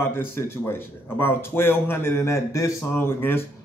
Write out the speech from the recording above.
About this situation, about 1200 in that diss song against